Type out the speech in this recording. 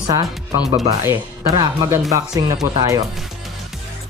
Sa pangbabae. Tara, mag-unboxing na po tayo.